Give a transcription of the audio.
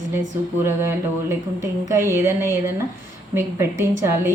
Business కూరగాయలు లేకుంటే ఇంకా ఏదైనా మీకు పెట్టించాలి.